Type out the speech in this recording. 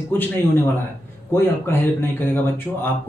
कुछ नहीं होने वाला है, कोई आपका हेल्प नहीं करेगा बच्चों। आपको।